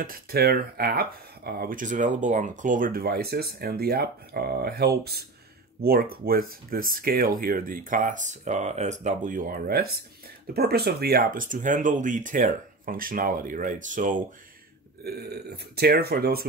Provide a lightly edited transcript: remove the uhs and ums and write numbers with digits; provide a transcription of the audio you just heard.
Tare app, which is available on the Clover devices, and the app helps work with this scale here, the CAS SWRS. The purpose of the app is to handle the tare functionality, right? So tare, for those who